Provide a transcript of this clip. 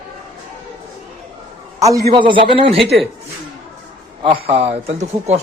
আলগি বাজার যাবেন এখন হেঁটে? আহা, তাহলে তো খুব কষ্ট।